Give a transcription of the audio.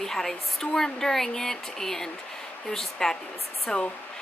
We had a storm during it and it was just bad news. So